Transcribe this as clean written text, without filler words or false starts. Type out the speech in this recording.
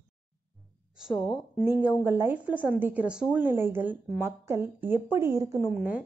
So நீங்கள் உங்கள் லைஃப்பில் சந்திக்கிற சூழ்நிலைகள், மக்கள் எப்படி இருக்கணும்னு.